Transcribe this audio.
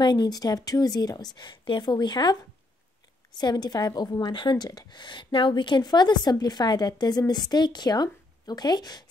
It needs to have two zeros. Therefore, we have 75 over 100. Now we can further simplify that. There's a mistake here, okay?